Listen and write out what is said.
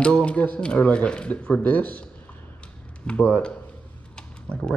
I'm guessing, or like for this, but like right.